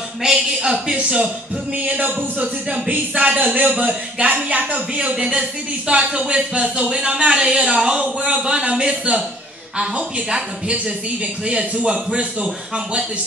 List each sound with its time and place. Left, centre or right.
0.2 s speech: centre
1.8 s speech: right
5.1 s speech: centre